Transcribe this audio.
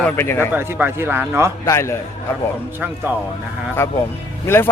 มันเป็นยังไง แล้วไปอธิบายที่ร้านเนาะ ได้เลยครับผม ช่างต่อนะฮะ ครับผมมีอะไร